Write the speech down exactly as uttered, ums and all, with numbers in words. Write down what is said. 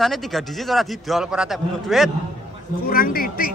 Ane tiga digit ora didol, ora tek butuh duit. Kurang titik.